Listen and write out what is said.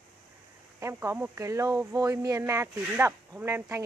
Em có một cái lô vôi Myanmar tím đậm, hôm nay em thanh.